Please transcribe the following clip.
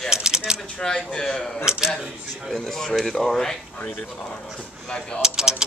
Yeah, you never tried that. And it's rated R. Rated R. Like the.